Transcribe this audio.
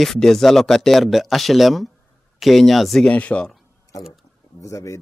Des allocataires de HLM Kenya Ziguinchor. Alors, vous avez